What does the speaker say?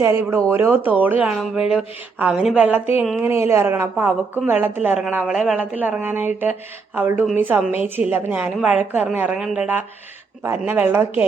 ഇവിടെ ഓരോ തോട് കാണുമ്പോഴും അവന് വെള്ളത്തിൽ എങ്ങനെയാലും ഇറങ്ങണം. അപ്പോൾ അവക്കും വെള്ളത്തിൽ ഇറങ്ങണം. അവളെ വെള്ളത്തിൽ ഇറങ്ങാനായിട്ട് അവളുടെ ഉമ്മി സമ്മതിച്ചില്ല. അപ്പം ഞാനും വഴക്ക് പറഞ്ഞ് ഇറങ്ങണ്ടടാ, പന്ന വെള്ളമൊക്കെ.